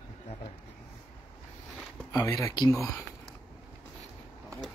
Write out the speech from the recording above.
A ver, aquí no.